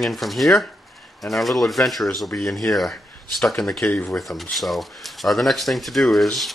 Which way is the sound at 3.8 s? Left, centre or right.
Left.